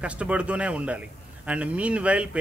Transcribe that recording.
కష్టపడుతూనే ఉండాలి. And mean while.